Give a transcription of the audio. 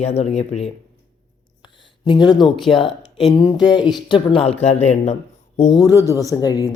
ചെയ്യാൻ തുടങ്ങിയപ്പോഴേ നിങ്ങൾ നോക്കിയാൽ എന്റെ ഇഷ്ടപ്പെടുന്ന ആൾക്കാരുടെ എണ്ണം ഓരോ ദിവസം കഴിയും.